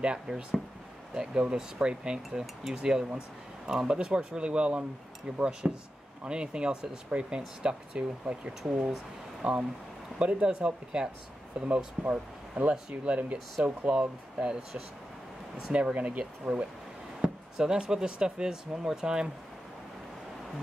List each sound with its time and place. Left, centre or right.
0.0 s speech: centre
13.9 s speech: centre
15.7 s speech: right
17.2 s a sound: centre
17.6 s speech: centre